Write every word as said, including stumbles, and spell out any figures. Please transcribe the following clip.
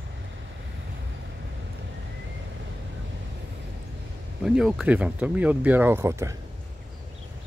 No nie ukrywam, to mi odbiera ochotę.